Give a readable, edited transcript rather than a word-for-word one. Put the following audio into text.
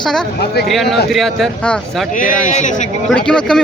सांगा. 9373 60 13 80. थोडी किंमत कमी.